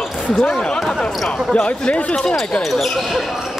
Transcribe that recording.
すごいな。いや、あいつ練習してないからや。